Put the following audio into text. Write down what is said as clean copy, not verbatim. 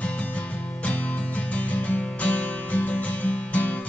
(no speech)